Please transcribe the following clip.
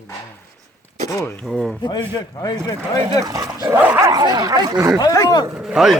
Hayır Jack, hayır Jack, hayır Jack. Hayır. Hayır.